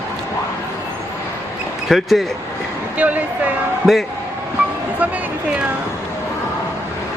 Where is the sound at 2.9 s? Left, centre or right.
Centre.